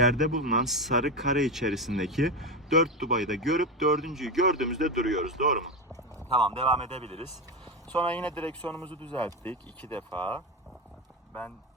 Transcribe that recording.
Yerde bulunan sarı kare içerisindeki 4 dubayı da görüp dördüncüyü gördüğümüzde duruyoruz. Doğru mu? Tamam, devam edebiliriz. Sonra yine direksiyonumuzu düzelttik iki defa. Ben